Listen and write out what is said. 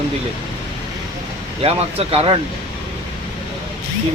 दिले. यामागचं कारण की